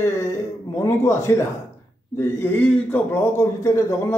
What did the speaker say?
ମନକୁ ଆସିଲା ଯେ ଏଇ ତ ବ୍ଲକ ଭିତରେ ଜଗନ୍ନାଥ।